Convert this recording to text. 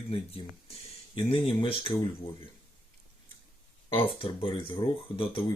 Рідний дім і нині мешкає у Львові. Автор Борис Грох, дата.